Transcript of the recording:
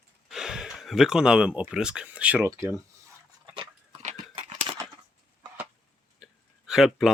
Wykonałem oprysk środkiem Help.